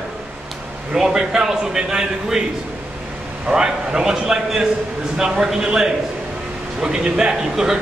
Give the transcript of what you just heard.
We don't want to break parallel, so we'll be at 90 degrees. All right? I don't want you like this. This is not working your legs. It's working your back. You could hurt.